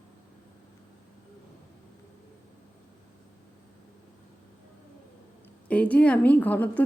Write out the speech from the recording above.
এই যে আমি ঘনত্ব।